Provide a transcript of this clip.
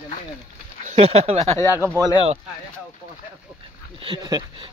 หายากก็พอแล้ว หายากพอแล้ว